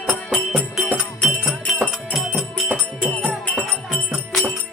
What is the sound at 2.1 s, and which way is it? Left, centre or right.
Music, centre.